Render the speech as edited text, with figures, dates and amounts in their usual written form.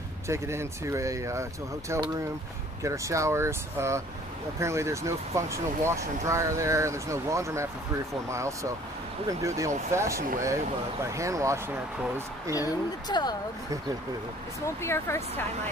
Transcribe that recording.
Take it into a hotel room, get our showers. Apparently there's no functional washer and dryer there, and there's no laundromat for 3 or 4 miles, so we're going to do it the old-fashioned way by hand washing our clothes in the tub. This won't be our first time.